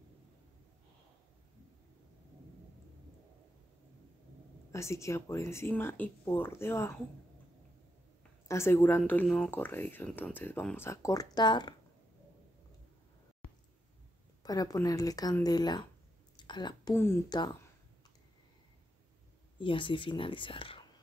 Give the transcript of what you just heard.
Así queda por encima y por debajo, asegurando el nudo corredizo. Entonces vamos a cortar para ponerle candela a la punta y así finalizar.